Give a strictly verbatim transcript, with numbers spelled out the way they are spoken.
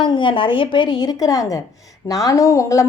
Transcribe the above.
நிறைய பேர் இருக்கிறாங்க. நானும் உங்களை.